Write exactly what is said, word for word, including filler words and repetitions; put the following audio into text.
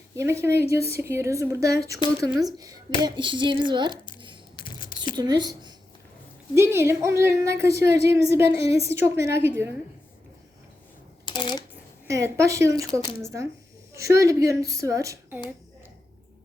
Yemek yeme videosu çekiyoruz. Burada çikolatamız ve içeceğimiz var. Sütümüz. Deneyelim. On üzerinden kaçı vereceğimizi ben Enes'i çok merak ediyorum. Evet. Evet, başlayalım çikolatamızdan. Şöyle bir görüntüsü var. Evet.